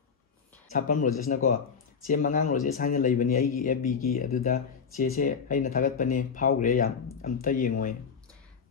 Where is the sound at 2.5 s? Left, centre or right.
Left.